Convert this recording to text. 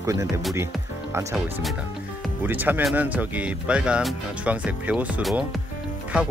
있는데 물이 안 차고 있습니다. 물이 차면은 저기 빨간 주황색 배호스로 타고.